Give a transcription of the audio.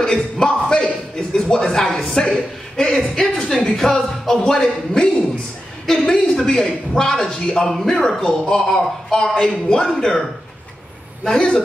It's mofet is how you say it. It's interesting because of what it means. It means to be a prodigy, a miracle, or a wonder. Now here's the